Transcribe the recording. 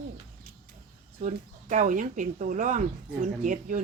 09ยังเป็นตัวร่อง 07อยู่